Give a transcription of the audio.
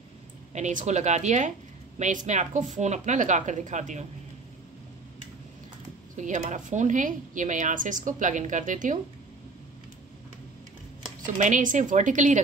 मैंने इसको लगा दिया है। मैं इसमें आपको फ़ोन अपना लगा कर दिखाती हूँ। तो ये हमारा फ़ोन है, ये मैं यहाँ से इसको प्लग इन कर देती हूँ। तो मैंने इसे वर्टिकली रख